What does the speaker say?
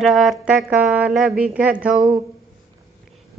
परार्थकालविगतौ।